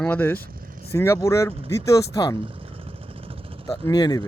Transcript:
বাংলাদেশ সিঙ্গাপুরের দ্বিতীয় স্থান নিয়ে নেবে।